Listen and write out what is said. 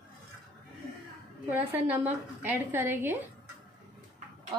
थोड़ा सा नमक ऐड करेंगे।